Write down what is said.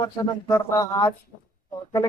वर्षानंतर आज.